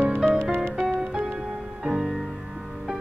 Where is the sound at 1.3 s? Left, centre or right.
Centre.